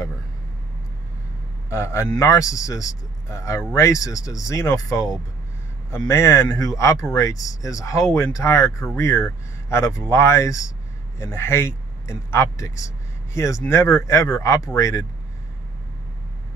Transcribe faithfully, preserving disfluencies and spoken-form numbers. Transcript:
Uh, a narcissist, a racist, a xenophobe, a man who operates his whole entire career out of lies and hate and optics. He has never, ever operated.